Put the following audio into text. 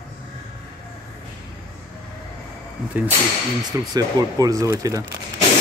Это инструкция пользователя.